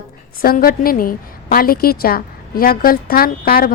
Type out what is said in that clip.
संघटनेने पालिकेच्या या गलथान कारभार.